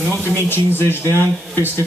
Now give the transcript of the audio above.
În ultimii 50 de ani, peste